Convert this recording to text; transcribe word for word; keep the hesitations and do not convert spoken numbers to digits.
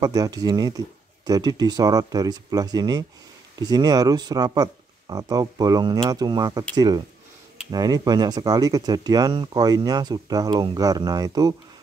Ya di sini. Jadi disorot dari sebelah sini, di sini harus rapat atau bolongnya cuma kecil. Nah, ini banyak sekali kejadian koinnya sudah longgar. Nah, itu.